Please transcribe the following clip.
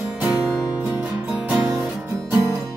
(no speech)